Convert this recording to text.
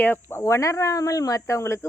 உணராமல் மற்றவங்களுக்கு.